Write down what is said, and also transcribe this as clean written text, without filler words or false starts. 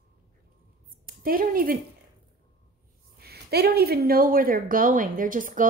They don't even know where they're going. They're just going.